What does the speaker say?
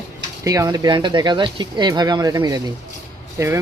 ঠিক আমাদের বিরিয়ানিটা দেখা যায়, ঠিক এইভাবে আমরা এটা মেরে দিই। এইভাবে।